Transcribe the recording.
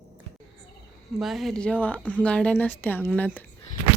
बाहेर जेव्हा गाड्या नसत्या अंगणात.